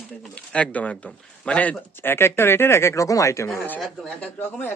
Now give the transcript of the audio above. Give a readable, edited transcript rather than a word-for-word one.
এগুলো। একদম একদম, মানে এক একটা রেটের এক এক রকম আইটেম রয়েছে। একদম এক এক রকমের।